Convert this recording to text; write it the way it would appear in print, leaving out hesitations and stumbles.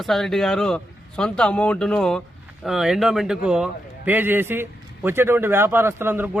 ప్రసాద్ రెడ్డి గారు సొంత అమౌంట్ను ఎండోమెంట్కు పే చేసి వచ్చేటువంటి వ్యాపారస్తులందరూ.